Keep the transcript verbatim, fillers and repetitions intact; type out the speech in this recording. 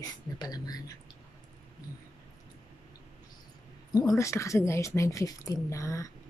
Na palaman. Ang oras na kasi guys, nine fifteen na.